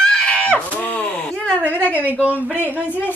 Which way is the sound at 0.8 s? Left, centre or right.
Left.